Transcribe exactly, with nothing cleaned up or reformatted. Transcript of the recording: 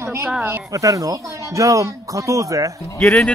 とか。当たるの？じゃあ勝とうぜ。ゲレンデ。